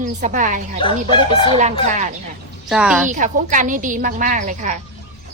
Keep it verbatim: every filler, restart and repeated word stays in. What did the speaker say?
สบายค่ะตรงนี้บ่ได้ไปซื้อร้านค้าเลยค่ะ จ้า ดีค่ะ โครงการนี้ดีมากๆเลยค่ะ